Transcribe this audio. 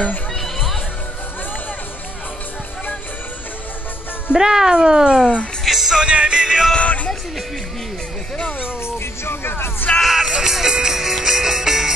Bravo! Chi sogna i milioni? Mettili più Dio, che sennò chi gioca d'azzardo.